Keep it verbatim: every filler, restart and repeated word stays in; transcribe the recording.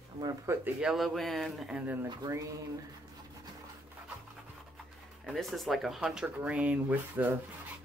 I'm gonna put the yellow in and then the green. And this is like a hunter green with the